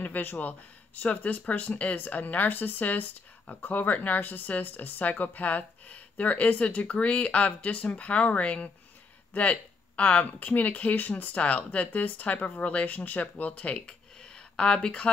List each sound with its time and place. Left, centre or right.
0.0 s speech: left